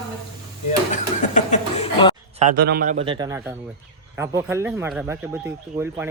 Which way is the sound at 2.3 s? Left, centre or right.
Right.